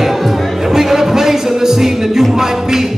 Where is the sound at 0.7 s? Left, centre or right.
Centre.